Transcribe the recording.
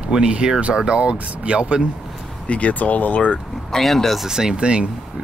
When he hears our dogs yelping, he gets all alert and does the same thing.